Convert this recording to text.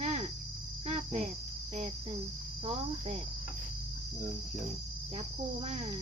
5 58 81 28 เออเขียน จับคู่มา